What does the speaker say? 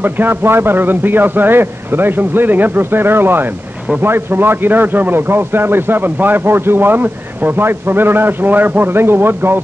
But can't fly better than PSA, the nation's leading interstate airline. For flights from Lockheed Air Terminal, call Stanley 7-5421. For flights from International Airport at Inglewood, call